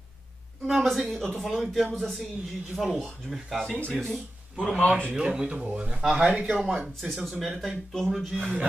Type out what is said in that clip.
Não, mas eu tô falando em termos assim de valor de mercado, preço. Sim. Puro malte, que é muito boa, né? A Heineken é uma de 600 ml tá em torno de.